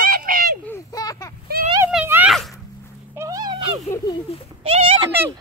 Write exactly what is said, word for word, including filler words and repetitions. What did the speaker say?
Hit me! Hit me! Ah! Hit me! Hit me!